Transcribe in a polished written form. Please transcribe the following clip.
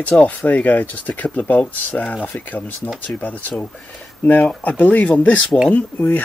It's off, there you go, just a couple of bolts and off it comes, not too bad at all. Now I believe on this one we